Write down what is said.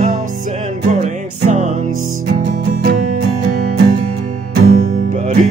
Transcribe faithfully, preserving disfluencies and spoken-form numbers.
House and burning suns. But